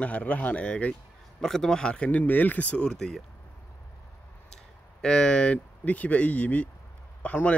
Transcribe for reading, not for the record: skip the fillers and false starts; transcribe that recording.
Hareerahaan eegay. Marka dambe waxaan arkay nin meel ka soo ordaya. Ninkii baa ii yimi. Waxaan.